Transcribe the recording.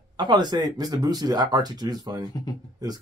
I probably say Mr. Boosie, the art teacher, he's funny. It was